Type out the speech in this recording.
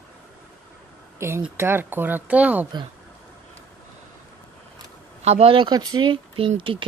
Enter করাতে হবে। আবার দেখাচ্ছি পিনটিকে।